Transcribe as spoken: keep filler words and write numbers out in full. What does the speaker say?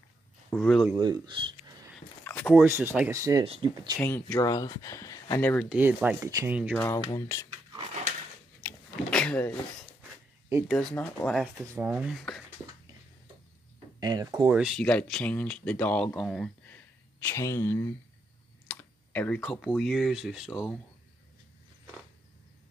Really loose. Of course, just like I said, a stupid chain drive. I never did like the chain drive ones because it does not last as long. And of course, you gotta change the doggone chain every couple years or so.